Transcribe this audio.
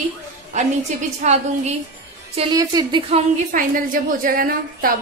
और नीचे भी छा दूंगी। चलिए फिर दिखाऊंगी फाइनल जब हो जाएगा ना तब।